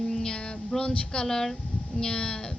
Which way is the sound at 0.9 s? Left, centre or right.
Left.